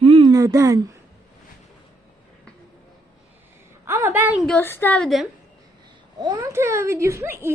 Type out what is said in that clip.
Neden? Ama ben gösterdim. Onun TV videosunu.